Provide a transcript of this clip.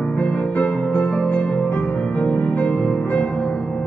(no speech)